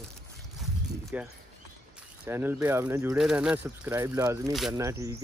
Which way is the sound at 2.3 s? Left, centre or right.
Centre.